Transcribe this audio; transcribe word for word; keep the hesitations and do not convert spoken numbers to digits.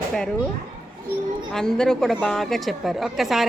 చెప్పారు. అందరూ కూడా బాగా చెప్పారు. ఒక్కసారి.